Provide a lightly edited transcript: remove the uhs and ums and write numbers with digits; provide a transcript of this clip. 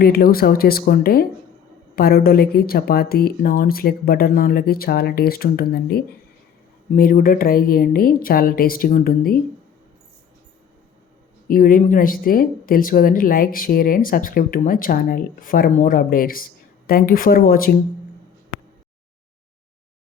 ప్లేట్లో సర్వ్ చేసుకుంటే పరోటాలకి, చపాతీ, నాన్స్లకి, బటర్ నాన్లకి చాలా టేస్ట్ ఉంటుందండి. మీరు కూడా ట్రై చేయండి, చాలా టేస్టీగా ఉంటుంది. ఈ వీడియో మీకు నచ్చితే తెలుసు కదండి, like, share and subscribe to my channel for more updates. Thank you for watching.